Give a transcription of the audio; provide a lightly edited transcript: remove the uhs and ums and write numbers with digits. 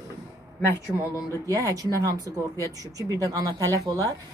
Məhkum olundu deyə həkimlər hamısı qorxuya düşüb ki, birdən ana tələf olar.